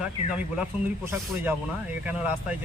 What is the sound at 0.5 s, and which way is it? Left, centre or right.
A man's voice, centre.